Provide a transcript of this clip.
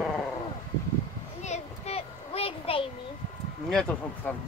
Nie, ty łyk zdejmij. Nie, to są twarde.